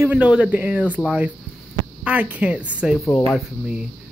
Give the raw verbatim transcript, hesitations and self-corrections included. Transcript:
Even though it's at the end of his life, I can't say for the life of me.